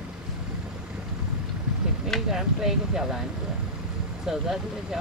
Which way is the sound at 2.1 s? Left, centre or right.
Centre.